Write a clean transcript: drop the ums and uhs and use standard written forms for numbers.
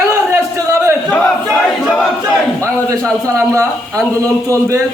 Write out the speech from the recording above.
কেন রেস্টে যাবে? বাংলাদেশ আনসার আমরা আন্দোলন চলবে।